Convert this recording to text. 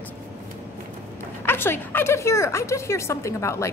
Actually, I did hear something about like